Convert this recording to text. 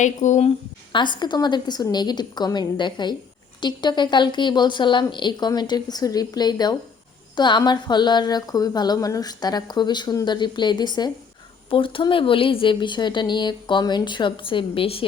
আলাইকুম। আজকে তোমাদের কিছু নেগেটিভ কমেন্ট দেখাই। টিকটকে কালকেই বলছিলাম এই কমেন্টের কিছু রিপ্লাই দাও। তো আমার ফলোয়াররা খুবই ভালো মানুষ, তারা খুবই সুন্দর রিপ্লাই দিছে। প্রথমে বলি যে বিষয়টা নিয়ে কমেন্ট সবচেয়ে বেশি।